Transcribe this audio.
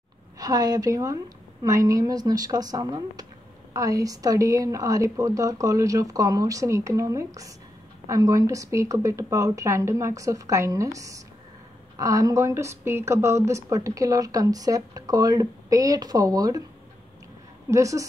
Hi everyone, my name is Nishka Samant. I study in R.A. Podar College of Commerce and Economics. I'm going to speak a bit about random acts of kindness. I'm going to speak about this particular concept called pay it forward. This is